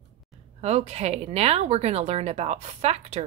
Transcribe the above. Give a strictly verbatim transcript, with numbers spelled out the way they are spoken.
Okay, now we're going to learn about factors.